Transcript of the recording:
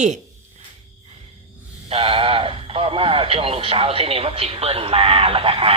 พอมาช่วงลูกสาวที่นี่มันสิเบิ้ลมาแล้วก็หา